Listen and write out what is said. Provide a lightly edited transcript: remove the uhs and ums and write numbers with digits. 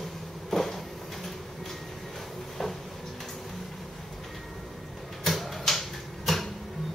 (no speech)